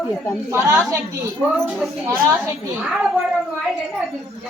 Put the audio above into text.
Parasakthi, Parasakthi. மாலை போடுறவங்க வாயில என்ன வச்சிருக்கீங்க?